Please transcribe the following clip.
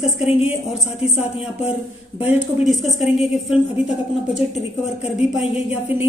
Discuss करेंगे और साथ ही साथ यहाँ पर बजट को भी डिस्कस करेंगे कि फिल्म अभी तक अपना बजट रिकवर कर भी पाई है या फिर नहीं।